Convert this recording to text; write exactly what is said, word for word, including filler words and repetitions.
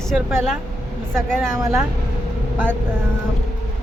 पाचशे रुपयाला. सगळ्यांना आम्हाला पाच.